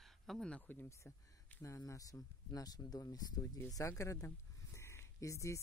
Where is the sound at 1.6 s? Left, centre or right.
Left.